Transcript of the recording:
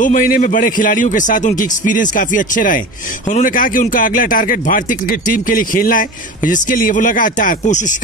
2 महीने में बड़े खिलाड़ियों के साथ उनकी एक्सपीरियंस काफी अच्छे रहे। उन्होंने कहा कि उनका अगला टारगेट भारतीय क्रिकेट टीम के लिए खेलना है, जिसके लिए वो लगातार कोशिश।